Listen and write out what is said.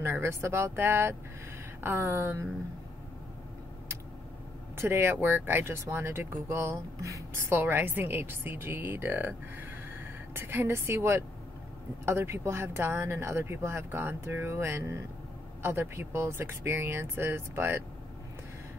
Nervous about that. Today at work, I just wanted to Google slow rising HCG to kind of see what other people have done and other people have gone through and other people's experiences, but